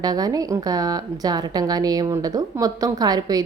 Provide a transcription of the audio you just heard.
కానీ ఇంకా జారటం కానీ ఏమి ఉండదు, మొత్తం కారిపోయి.